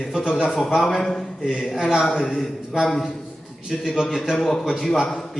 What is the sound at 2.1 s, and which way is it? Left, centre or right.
Speech, centre.